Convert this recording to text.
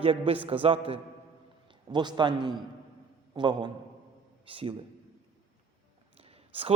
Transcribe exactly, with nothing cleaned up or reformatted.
Як би сказати, в останній вагон сіли.